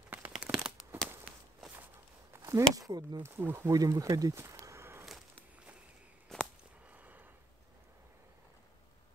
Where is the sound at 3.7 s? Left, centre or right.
Right.